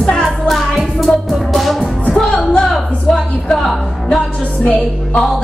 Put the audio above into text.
Stars align from up above. Support and love is what you've got, not just me, all.